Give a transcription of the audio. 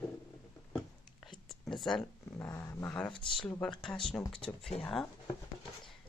حيت مازال ما عرفتش الورقة شنو مكتوب فيها.